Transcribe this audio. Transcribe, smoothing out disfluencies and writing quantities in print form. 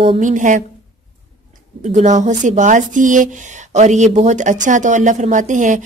मोमिन है, गुनाहों से बाज थी ये और ये बहुत अच्छा। तो अल्लाह फरमाते हैं।